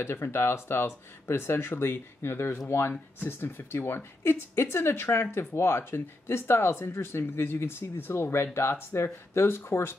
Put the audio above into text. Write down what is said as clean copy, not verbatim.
Different dial styles, but essentially, you know, there's one Sistem51. It's an attractive watch, and this dial is interesting because you can see these little red dots there. Those correspond.